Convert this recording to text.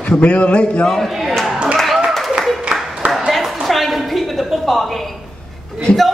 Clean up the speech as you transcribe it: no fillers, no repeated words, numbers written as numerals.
Camille Lake, y'all. That's to try and compete with the football game.